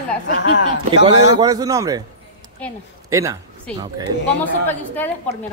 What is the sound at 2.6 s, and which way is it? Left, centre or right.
Speech, centre.